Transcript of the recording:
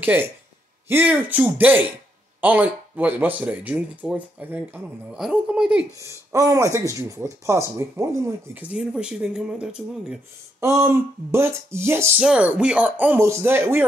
Here today on, what's today? June 4th, I think? I don't know. I don't know my date. I think it's June 4th, possibly. More than likely, because the anniversary didn't come out that too long ago. But yes, sir, we are almost there. We are.